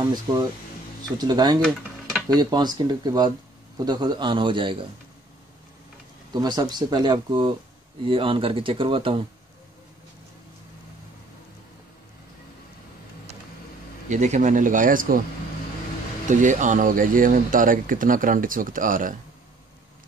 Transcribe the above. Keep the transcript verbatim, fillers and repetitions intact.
हम इसको स्विच लगाएंगे तो ये पाँच सेकंड के बाद खुद ब खुद ऑन हो जाएगा। तो मैं सबसे पहले आपको ये ऑन करके चेक करवाता हूँ। ये देखिए मैंने लगाया इसको तो ये ऑन हो गया। ये हमें बता रहा है कि कितना करंट इस वक्त आ रहा है।